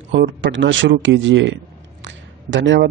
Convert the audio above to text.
और पढ़ना शुरू कीजिए। धन्यवाद।